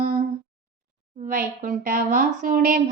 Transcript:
వైకుంఠవాసుడే.